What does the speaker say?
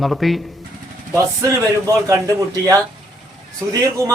നടത്തി. ബസ്സിന് വരുമ്പോൾ കണ്ടുമുട്ടിയ സുധീർ കുമാർ.